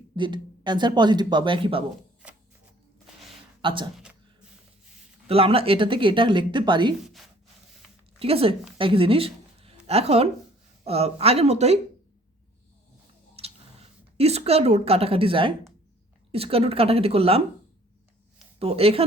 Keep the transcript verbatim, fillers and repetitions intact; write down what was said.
যে answer positive পাবো, একই পাবো। আচ্ছা, তাহলে আমরা এটা থেকে এটা লিখতে পারি, ঠিক আছে, একই জিনিস। এখন আহ, আগের মতোই স্কোয়ার রুট কাটাকাটি যায়, স্কোয়ার রুট কাটাকাটি করলাম। তো এখানে।